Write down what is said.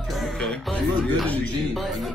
Okay. You look good in the jeans.